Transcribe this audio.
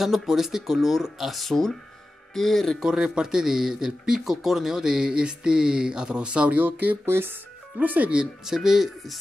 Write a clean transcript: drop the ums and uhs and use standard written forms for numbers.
Pasando por este color azul que recorre parte del pico córneo de este hadrosaurio, que pues luce bien, se ve